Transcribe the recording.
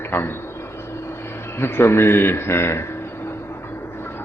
ธรรม แล้วก็มี